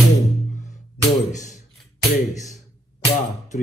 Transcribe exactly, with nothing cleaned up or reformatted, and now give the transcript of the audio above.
Um, dois, três, quatro.